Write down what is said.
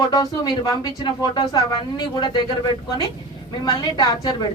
Photos, మీరు పంపించిన photos అవన్నీ కూడా దగ్గర పెట్టుకొని మిమ్మల్ని టార్చర్ పెడతారు.